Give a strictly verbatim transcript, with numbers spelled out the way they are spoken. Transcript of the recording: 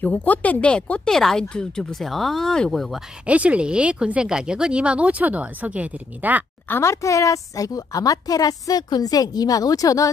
요거 꽃대인데 꽃대 라인 좀, 좀 보세요. 아, 요거 요거 애슐리 군생 가격은 이만 오천 원 소개해드립니다. 아마테라스, 아이고, 아마테라스 군생 이만 오천 원.